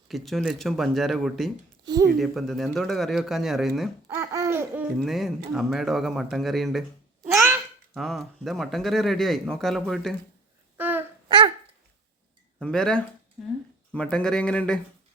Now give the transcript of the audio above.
കിച്ചും ലച്ചും പഞ്ചാര കൂട്ടി ഇടിയപ്പം തിന്നു. എന്തുകൊണ്ട് കറി വെക്കാൻ ഞാൻ അറിയുന്നത്? ഇന്ന് അമ്മയുടെ വക മട്ടൻ കറിയുണ്ട്. ആ, ഇതാ മട്ടൻ കറി റെഡിയായി, നോക്കാലോ പോയിട്ട്. അമ്പേരെ, മട്ടൻ കറി എങ്ങനെയുണ്ട്?